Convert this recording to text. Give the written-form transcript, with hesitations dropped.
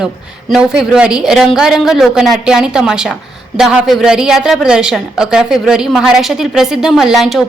9 February रंगारंग लोकनाट्य आणि तमाशा. 10 फेब्रुवारी यात्रा प्रदर्शन. 11 फेब्रुवारी महाराष्ट्रातील प्रसिद्ध मल्लांच्या.